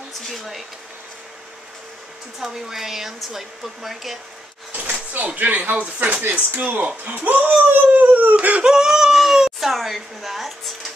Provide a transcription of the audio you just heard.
To be like, to tell me where I am, to like bookmark it. So, Jenny, how was the first day of school? Woo! Woo! Sorry for that.